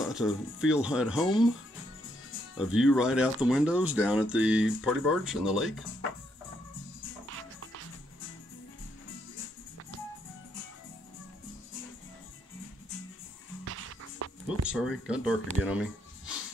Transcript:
To feel at home. A view right out the windows down at the party barge and the lake. Oops, sorry, got dark again on me.